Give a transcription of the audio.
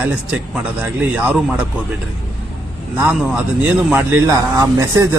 Balance check ಮಾಡೋದಾಗಲಿ ಯಾರೂ ಮಾಡೋಕ್ಕೆ ಹೋಗ್ಬೇಡ್ರಿ. ನಾನು ಅದನ್ನೇನು ಮಾಡಲಿಲ್ಲ. ಆ ಮೆಸೇಜ್.